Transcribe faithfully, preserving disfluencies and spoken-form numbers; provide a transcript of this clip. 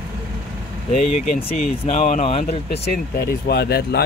There you can see it's now on a hundred percent. That is why that light.